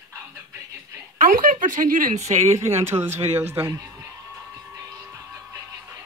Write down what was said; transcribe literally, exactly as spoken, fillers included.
I'm gonna pretend you didn't say anything until this video is done.